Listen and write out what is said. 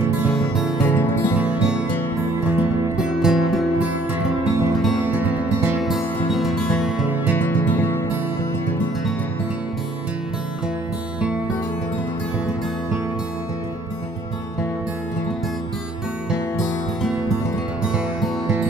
(no speech)